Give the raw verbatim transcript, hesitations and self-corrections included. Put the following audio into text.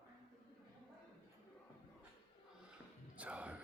자.